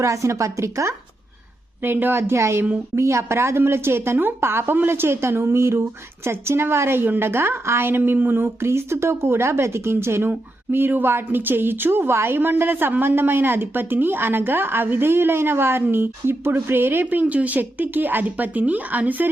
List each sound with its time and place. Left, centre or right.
0.0 s a woman's voice: right
1.8 s speech: right
8.6 s speech: right